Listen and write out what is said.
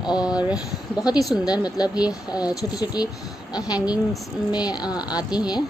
और बहुत ही सुंदर, मतलब ये छोटी छोटी हैंगिंग्स में आती हैं।